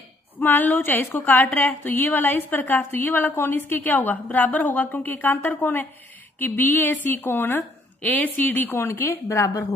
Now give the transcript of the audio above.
मान लो चाहे इसको काट रहा है तो ये वाला इस प्रकार, तो ये वाला कोण इसके क्या होगा, बराबर होगा, क्योंकि एकांतर कोण है कि BAC कोण ACD कोण के बराबर हो।